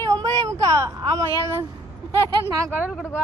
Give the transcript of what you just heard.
9:45. ஆமாம், ஏன் நான் குரல் கொடுக்குவா.